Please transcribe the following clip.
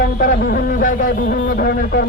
তারা বিভিন্ন জায়গায় বিভিন্ন ধরনের কর্ম।